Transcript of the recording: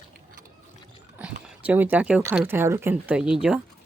જો મિત્રો, આ કેવું ખારું થાય, સારું કે તો જો.